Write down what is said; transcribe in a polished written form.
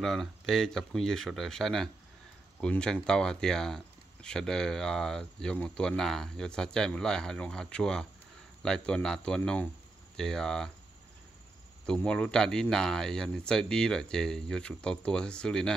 Đó peb cov phooj ywg sawv daws saib na, kuv ntseeg tau hais tias sawv daws yuav mus tua nas, yuav txog caij mus laij hav zoov hav tsuag, laij tua nas tua noog, ces tus muaj lub raj dib nas yog nws txawj dib lawm ces yuav tsum tau tua xwb xwb li na.